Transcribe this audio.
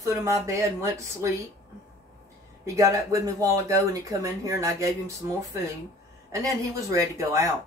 Foot of my bed and went to sleep. He got up with me a while ago and he come in here and I gave him some more food. And then he was ready to go out.